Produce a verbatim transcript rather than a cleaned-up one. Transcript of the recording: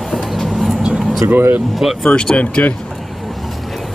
So go ahead, butt first in, okay?